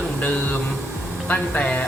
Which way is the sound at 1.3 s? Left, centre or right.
Left.